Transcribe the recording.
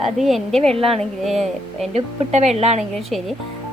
അത് എന്റെ വെള്ളമാണെങ്കിൽ, എന്റെ ഉപ്പിട്ട വെള്ളമാണെങ്കിലും ശരി.